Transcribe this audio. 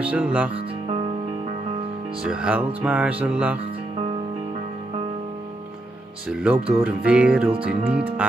Ze lacht. Ze huilt, maar ze lacht. Ze loopt door een wereld die niet.